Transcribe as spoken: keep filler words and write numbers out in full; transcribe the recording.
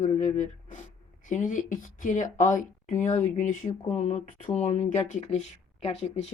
Görülebilir. Senede iki kere Ay, Dünya ve Güneş'in konumlu tutulmalarının gerçekleş, gerçekleşir.